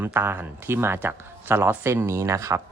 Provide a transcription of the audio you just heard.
ำตาลที่มาจากสล็อตเส้นนี้นะครับ